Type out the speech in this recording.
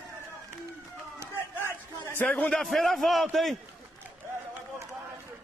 Segunda-feira volta, hein?